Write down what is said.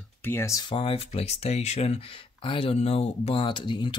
PS5, PlayStation, I don't know, but the